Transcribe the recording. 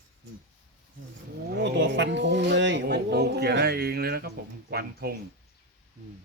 โอ้ตัวฟันธงเลย โอ้โหเขียนให้เองเลยนะครับผมฟันธง